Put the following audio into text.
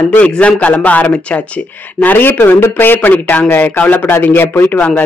வந்து எக்ஸாம் கிளம்ப ஆரம்பிச்சாச்சு. நிறைய பேர் வந்து ப்ரேயர் பண்ணிக்கிட்டாங்க, கவலைப்படாதீங்க போயிட்டு வாங்க.